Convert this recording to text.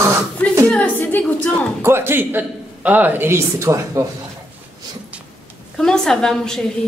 Plus vieux, c'est dégoûtant. Quoi? Qui? Ah, Élise, c'est toi. Bon. Comment ça va, mon chéri?